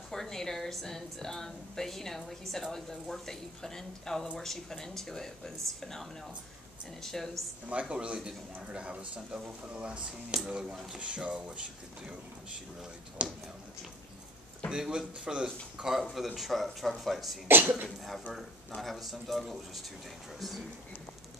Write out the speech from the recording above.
Coordinators and but you know, like you said, all the work that you put in, all the work she put into it was phenomenal, and it shows. And Michael really didn't want her to have a stunt double for the last scene. He really wanted to show what she could do, and she really totally nailed it. For the truck fight scene, he couldn't have her not have a stunt double. It was just too dangerous.